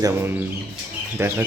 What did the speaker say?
যেমন দেখা।